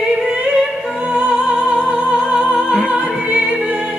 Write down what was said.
In God, even.